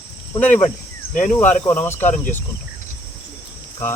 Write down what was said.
ఉండనివ్వండి, నేను వారికి నమస్కారం చేసుకుంటాను.